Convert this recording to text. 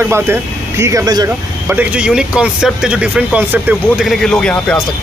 बात है, ठीक है अपने जगह, बट एक जो यूनिक कॉन्सेप्ट है, जो डिफरेंट कॉन्सेप्ट है, वो देखने के लोग यहाँ पे आ सकते हैं।